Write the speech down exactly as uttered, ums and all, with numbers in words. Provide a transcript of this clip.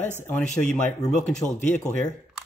Guys, I want to show you my remote controlled vehicle here.